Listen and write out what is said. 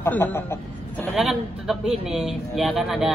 Sebenarnya kan tetap ini, ya kan ada.